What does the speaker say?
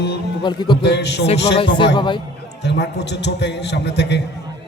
গোপাল কি করবে? শেখ বাবাই, শেখ বাবাই। তাকে মার্ক করছে ছোটে সামনে থেকে।